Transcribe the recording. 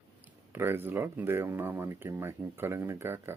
Praise lord. దేవుని నామానికి మహిమ కలుగును గాక.